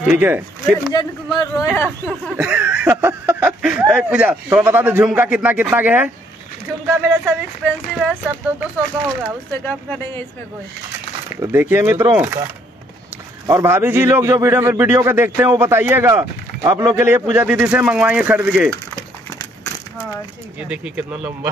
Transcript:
ठीक है। रंजन कुमार रोया। ए पूजा थोड़ा बता दो झुमका कितना कितना के है? झुमका मेरा सब एक्सपेंसिव है, सब 200-200 का होगा, उससे कम का नहीं है इसमें कोई। तो देखिए मित्रों, और भाभी जी लोग जो वीडियो को देखते हैं वो बताइएगा, आप लोग के लिए पूजा दीदी से मंगवाएंगे खरीद के। हाँ, ठीक है। ये देखिए कितना लंबा।